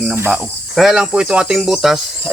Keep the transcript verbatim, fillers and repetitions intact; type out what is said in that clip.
Ng bao. Kaya lang po itong ating butas.